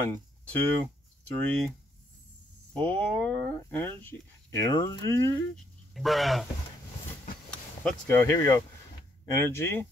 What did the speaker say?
1, 2, 3, 4. Energy. Energy. Bruh. Let's go. Here we go. Energy.